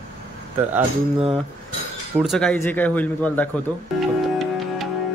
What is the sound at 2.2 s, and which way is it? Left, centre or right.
Music, centre.